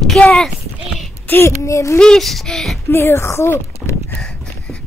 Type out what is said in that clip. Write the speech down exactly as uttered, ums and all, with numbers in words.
Kes dinlemiş. Nihu.